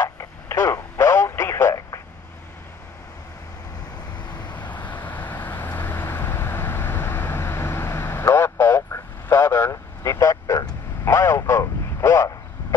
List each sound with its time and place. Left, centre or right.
0.0 s radio: left
4.5 s vehicle: centre; by 10.7 s left
11.1 s vehicle: left